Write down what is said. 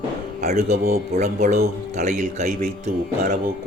அழுகவோ புலம்பலோ தலையில் கை வைத்து உட்காரவோ.